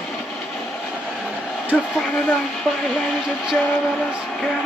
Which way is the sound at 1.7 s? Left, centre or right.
Left.